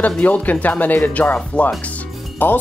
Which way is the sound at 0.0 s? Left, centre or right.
Left.